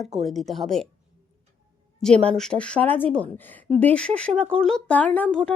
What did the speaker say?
করে দিতে হবে। যে মানুষটা সারা জীবন দেশের সেবা করলো তার নাম ভোটার।